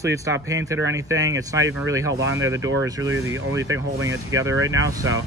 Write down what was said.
It's not painted or anything. It's not even really held on there. The door is really the only thing holding it together right now. So